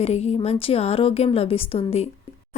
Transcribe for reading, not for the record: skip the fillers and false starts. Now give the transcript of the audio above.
పెరిగి మంచి ఆరోగ్యం లభిస్తుంది.